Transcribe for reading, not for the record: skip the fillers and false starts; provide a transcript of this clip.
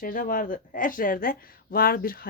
Şehirde vardı. Her şehirde var bir.